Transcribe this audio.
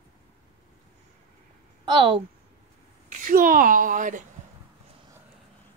Oh, God.